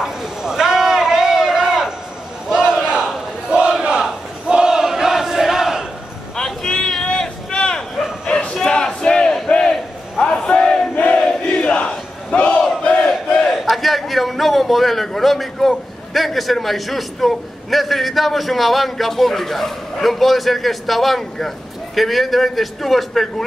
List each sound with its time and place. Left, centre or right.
0.0 s a sound: centre
2.4 s battle cry: centre
6.3 s a sound: centre
8.3 s crowd: left
8.5 s battle cry: centre
11.1 s crowd: left
12.4 s battle cry: left
13.5 s a man's voice: centre